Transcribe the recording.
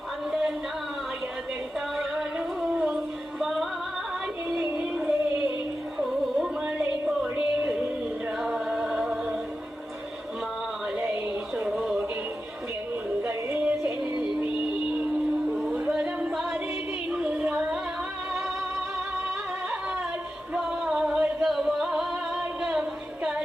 அந்த நாயகன் தானும் வானிலே பூமழை பொழிகின்றார். மாலை சூடி எங்கள் செல்வி ஊர்வலம் வருகின்றார். வாழ்க வாழ்க.